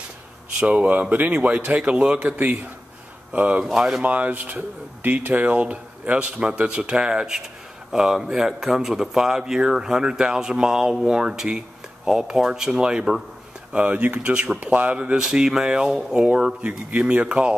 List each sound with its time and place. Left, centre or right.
0.6 s speech: right
3.7 s speech: centre
4.0 s speech: right; by 13.2 s centre
13.7 s speech: right
14.3 s speech: centre
16.6 s speech: right